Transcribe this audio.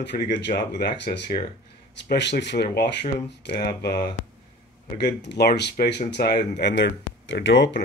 A pretty good job with access here, especially for their washroom. They have a good large space inside, and their door opener.